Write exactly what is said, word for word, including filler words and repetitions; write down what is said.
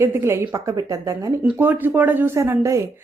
ఎందుకులే, ఈ పక్క పెట్టేద్దాం. కానీ ఇంకోటి కూడా చూశానండి.